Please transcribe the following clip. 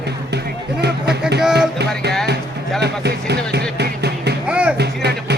என்னென்ன பழக்கங்கள்? இந்த பாருங்க, சில பசங்க சின்ன வயசுல பீடி குடிக்குது, சிகரெட்.